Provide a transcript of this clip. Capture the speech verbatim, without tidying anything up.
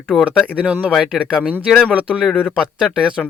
ഇട്ട് കൊടുത്ത് ഇതിനൊന്ന് വഴറ്റിയെടുക്കാം. ഇഞ്ചിയുടെയും വെളുത്തുള്ളിയുടെ ഒരു പച്ച ടേസ്റ്റ് ഉണ്ട്.